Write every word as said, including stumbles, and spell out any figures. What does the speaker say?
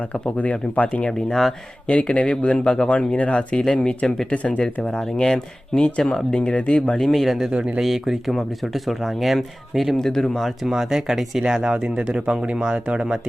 நடக்க போகுது அப்படின்னு பார்த்தீங்க அப்படின்னா, ஏற்கனவே புதன் பகவான் மீனராசியில் நீச்சம் பெற்று சஞ்சரித்து வராருங்க. நீச்சம் அப்படிங்கிறது வலிமை இழந்தது ஒரு நிலையை குறிக்கும் அப்படின்னு சொல்லிட்டு சொல்கிறாங்க. மேலும் இந்த ஒரு மார்ச் மாத கடைசியில், அதாவது இந்த ஒரு பங்குனி மாதத்தோட மத்திய